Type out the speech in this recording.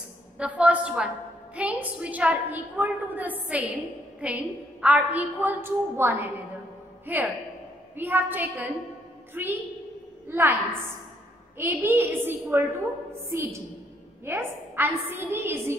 The first one, things which are equal to the same thing are equal to one another. Here we have taken three lines. AB is equal to CD, yes, and CD is